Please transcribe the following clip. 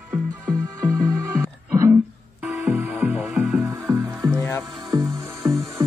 ครับผม นี่ครับ